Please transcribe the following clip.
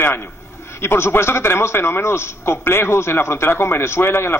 Año. Y por supuesto que tenemos fenómenos complejos en la frontera con Venezuela y en la